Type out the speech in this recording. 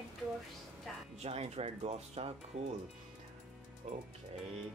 Dwarf star. Giant red dwarf star, cool. Okay.